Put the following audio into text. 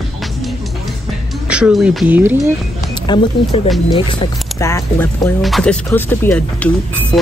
Truly Beauty. I'm looking for the NYX like fat lip oil. It's supposed to be a dupe for